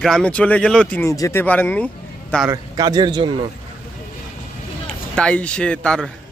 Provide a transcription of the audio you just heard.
গ্রামে চলে গেলেও তিনি যেতে পারেননি তার কাজের জন্য, তাই সে তার।